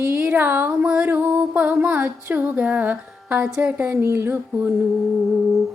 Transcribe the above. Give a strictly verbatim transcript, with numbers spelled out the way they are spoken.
శ్రీరామరూపమచ్చుగా అచట నిలుపును.